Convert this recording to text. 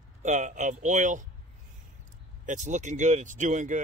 of oil. It's looking good. It's doing good.